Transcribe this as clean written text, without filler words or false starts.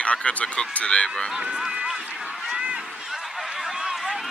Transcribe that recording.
Aka to cook today, bro.